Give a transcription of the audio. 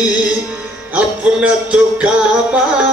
अपना तो काबा।